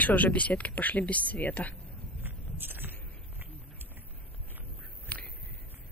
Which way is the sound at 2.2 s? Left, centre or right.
Right.